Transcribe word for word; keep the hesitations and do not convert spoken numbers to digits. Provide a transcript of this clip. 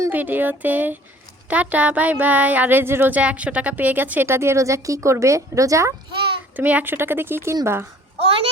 ভিডিওতে। Tata, bye bye. আর এই যে রোজা একশো টাকা পেয়ে গেছে, এটা দিয়ে রোজা কি করবে? রোজা, তুমি একশো টাকা দিয়ে কি কিনবা? অনেক।